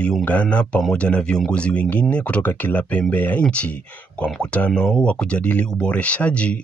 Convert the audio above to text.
Aliungana pamoja na viongozi wengine kutoka kila pembe ya nchi kwa mkutano wa kujadili uboreshaji.